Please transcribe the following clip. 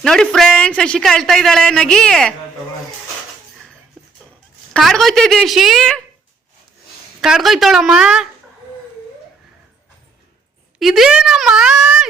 ನೋಡಿ ಫ್ರೆಂಡ್ಸ್, ಶಶಿಕಾ ಹೇಳ್ತಾ ಇದ್ದಾಳೆ. ನಗಿ ಕಾಡ್ಗೋಯ್ತಾ ಇದೀಯ ಶಿ? ಕಾಡ್ಗೋಯ್ತೋಳಮ್ಮ. ಇದೇನಮ್ಮ?